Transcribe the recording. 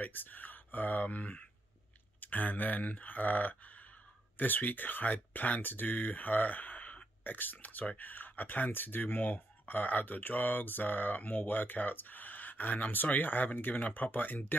Breaks. And then this week I plan to do I plan to do more outdoor jogs, more workouts, and I'm sorry I haven't given a proper in-depth.